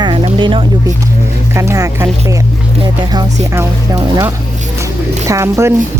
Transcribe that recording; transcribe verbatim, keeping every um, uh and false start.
นำเด้เนาะอยู่พี่ คันห้าคันแปดแล้วแต่เฮาสิเอาพี่น้องเนาะ ถามเพิ่น